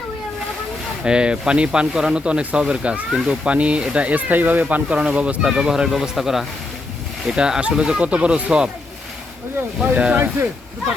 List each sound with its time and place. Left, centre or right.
1.0 s speech: centre
5.5 s speech: centre
9.9 s speech: right